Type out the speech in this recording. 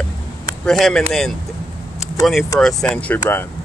Preeminent 21st century brand.